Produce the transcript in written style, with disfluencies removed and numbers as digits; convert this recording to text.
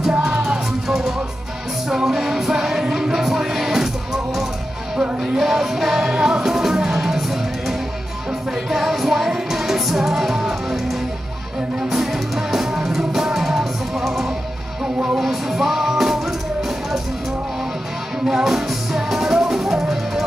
God's records, some in vain to please the Lord, but he has never answered me. And faith has waned entirely. An empty man who pass along the woes of all religion gone. Now the shadow.